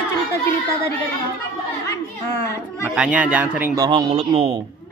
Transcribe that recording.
Cerita-cerita tadi kan. Makanya jangan sering bohong mulutmu.